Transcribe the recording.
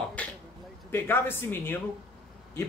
Pegava esse menino e